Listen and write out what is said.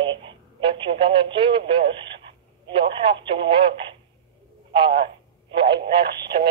If you're going to do this, you'll have to work right next to me.